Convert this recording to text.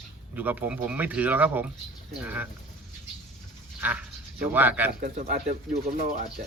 อยู่กับผมผมไม่ถือหรอกครับผมนะฮะ อ่ะเดี๋ยวว่ากัน ผลัดกันชมอาจจะอยู่กับเราอาจจะ